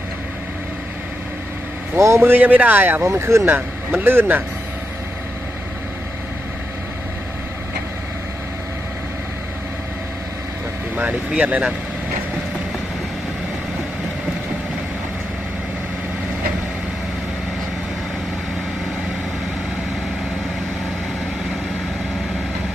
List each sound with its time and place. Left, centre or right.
2.0 s a man's voice: right
2.2 s speech: right
3.0 s speech: right
4.0 s speech: right
11.3 s speech: right